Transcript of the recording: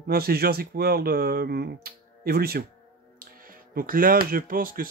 Non, c'est Jurassic World Evolution. Donc là, je pense que